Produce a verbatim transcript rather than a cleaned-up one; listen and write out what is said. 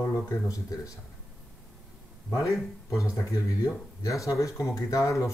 Lo que nos interesa. ¿Vale? Pues hasta aquí el vídeo. Ya sabéis cómo quitar los